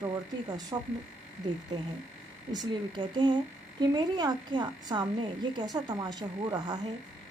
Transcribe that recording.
चक्रवर्ती का स्वप्न देखते हैं। इसलिए वे कहते हैं कि मेरी आँख के सामने ये कैसा तमाशा हो रहा है।